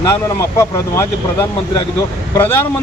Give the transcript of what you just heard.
ನಾನು ನಮ್ಮ ಅಪ್ಪ ಮಾಜಿ ಪ್ರಧಾನಮಂತ್ರಿ ಆಗಿದ್ದು, ಪ್ರಧಾನಮಂತ್ರಿ.